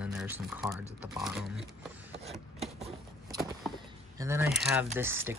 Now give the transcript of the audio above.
And there's some cards at the bottom. And then I have this sticker.